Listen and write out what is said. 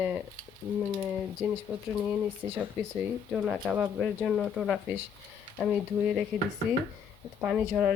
মানে জিনিসপত্র নিয়ে নিচ্ছি সব কিছুই। টোনা কাবাবের জন্য টোনা ফিশ আমি ধুয়ে রেখে দিছি পানি ঝরার।